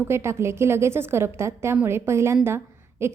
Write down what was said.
मनुके टाकले की लगेचच करपतात, त्यामुळे पहिल्यांदा एक.